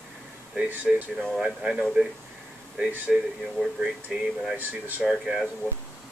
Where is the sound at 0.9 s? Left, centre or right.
Centre.